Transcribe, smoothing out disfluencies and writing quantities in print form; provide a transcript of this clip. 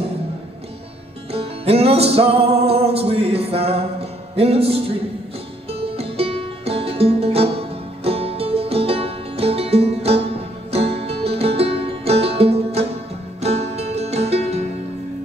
In the songs we found in the streets.